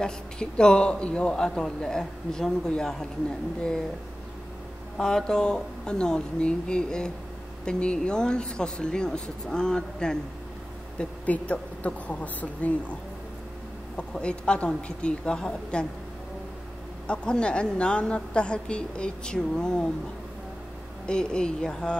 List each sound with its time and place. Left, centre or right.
0.0 s a man's voice: centre
4.9 s a man's voice: centre
13.9 s a man's voice: centre
17.1 s a man's voice: centre
21.1 s a man's voice: centre